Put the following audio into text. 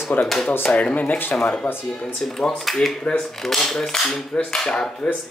इसको रख देता हूँ साइड में। नेक्स्ट हमारे पास ये पेंसिल बॉक्स, एक press, दो प्रेस, तीन प्रेस, चार प्रेस।